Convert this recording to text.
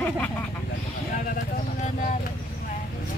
Rồi bà con lên.